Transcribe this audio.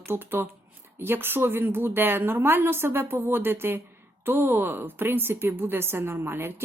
Тобто, якщо він буде нормально себе поводити, то, в принципі, буде все нормально. Як